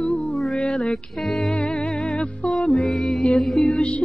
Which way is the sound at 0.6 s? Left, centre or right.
Left.